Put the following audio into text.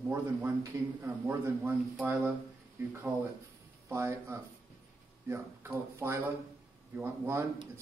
More than one king, more than one phyla, you call it call it phyla. If you want one, it's